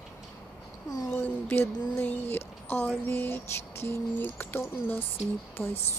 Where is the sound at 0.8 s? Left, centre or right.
Left.